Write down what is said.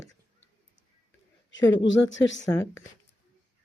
Şöyle uzatırsak.